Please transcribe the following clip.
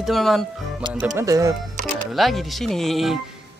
Teman-teman, mantap mantap. Taruh lagi di sini.